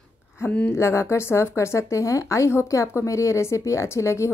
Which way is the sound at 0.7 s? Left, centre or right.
Left.